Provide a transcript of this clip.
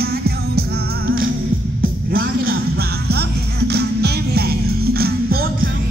Rock it up, rock up and back. 4 count.